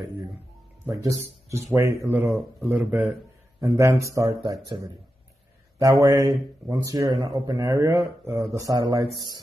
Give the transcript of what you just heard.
You. Like just wait a little bit and then start the activity. That way, once you're in an open area, the satellites